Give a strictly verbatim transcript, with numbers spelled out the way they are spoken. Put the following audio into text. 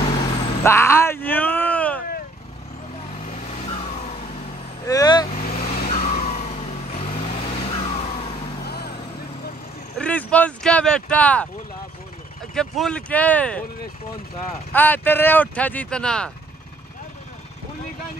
आयु a response क्या बेटा? फुल फुल के फुल के फुल रिस्पॉन्स। आ तेरे उठा जीतना।